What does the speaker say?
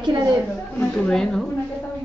Portuguès, no?